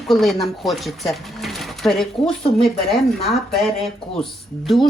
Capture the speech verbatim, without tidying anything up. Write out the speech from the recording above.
Коли нам хочеться перекусу, ми беремо на перекус. Дуже